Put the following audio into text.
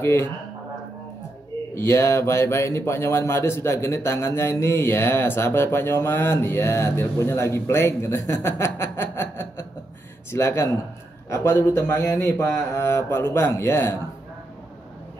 Oke. Ya, baik-baik, ini Pak Nyoman Made sudah genit tangannya ini ya. Sabar Pak Nyoman. Ya, teleponnya lagi blank. Silakan. Apa dulu tembangnya nih Pak Lubang ya.